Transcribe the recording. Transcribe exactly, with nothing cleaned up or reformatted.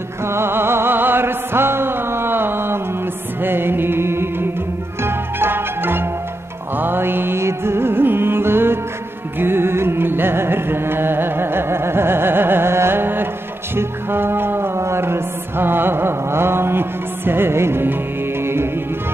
Çıkarsam seni aydınlık günlere, çıkarsam seni.